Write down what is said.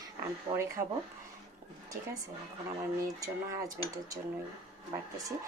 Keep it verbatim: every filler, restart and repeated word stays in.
আমি পরে খাবো, ঠিক আছে? এখন আমার মেয়ের জন্য, হাজব্যান্ডের জন্যই বাড়তেছি।